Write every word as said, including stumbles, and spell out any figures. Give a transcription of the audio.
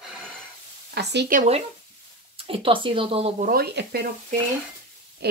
Así que bueno, esto ha sido todo por hoy. Espero que